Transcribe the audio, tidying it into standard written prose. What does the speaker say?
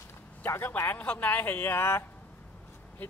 Chào các bạn, hôm nay thì.